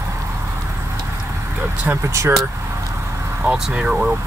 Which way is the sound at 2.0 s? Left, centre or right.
Right.